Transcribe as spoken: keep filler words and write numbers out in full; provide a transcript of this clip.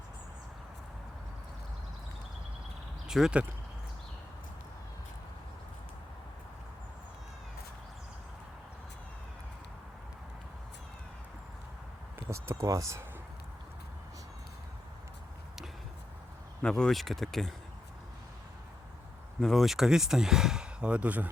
Чуєте? Просто клас. Невеличке таке, невеличка відстань, але дуже.